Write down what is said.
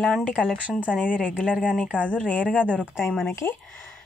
ఇలాంటి కలెక్షన్స్ అనేది రెగ్యులర్గానే కాదు, రేర్గా దొరుకుతాయి మనకి.